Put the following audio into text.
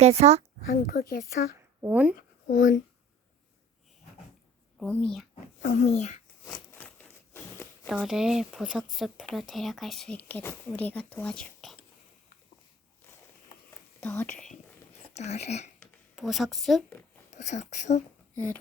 한국에서 온 온 로미야. 로미야. 너를 보석숲으로 데려갈 수 있게 우리가 도와줄게. 너를 너를 보석숲으로 보석숲.